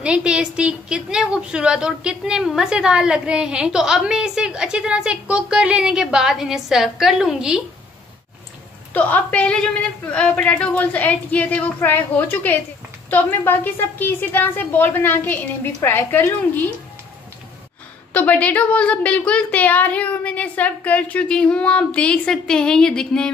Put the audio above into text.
कितने टेस्टी, कितने खूबसूरत और कितने मज़ेदार लग रहे हैं। तो अब मैं इसे अच्छी तरह से कुक कर लेने के बाद इन्हें सर्व कर लूँगी। तो अब पहले जो मैंने potato balls add किए थे वो फ्राई हो चुके थे। तो अब मैं बाकी सबकी इसी तरह से बॉल बना के इन्हें भी फ्राई कर लूँगी। तो पोटैटो बॉल्स अब बिल्कुल तैयार है और मैंने सर्व कर चुकी हूँ। आप देख सकते हैं ये दिखने